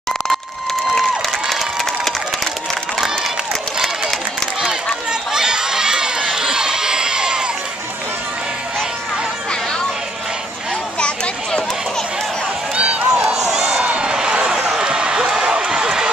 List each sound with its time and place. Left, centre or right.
1.5 s crowd: centre
5.3 s crowd: centre
11.0 s a sound: left
12.7 s run: right
13.3 s a sound: centre
14.7 s basketball bounce: centre